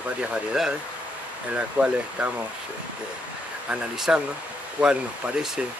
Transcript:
Varias variedades en las cuales estamos analizando cuál nos parece.